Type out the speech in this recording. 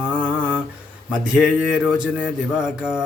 मध्ये ये रोचने दिवाका।